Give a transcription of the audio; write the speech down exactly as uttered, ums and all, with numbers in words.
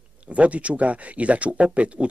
Vodit ću ga i da ću opet.